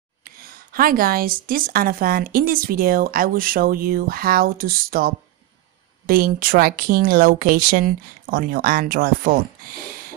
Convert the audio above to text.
Hi guys, this is Anafan. In this video, I will show you how to stop being tracking location on your Android phone.